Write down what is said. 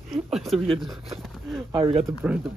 So we get. All right, we got the bread.